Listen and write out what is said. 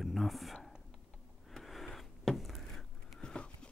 Enough.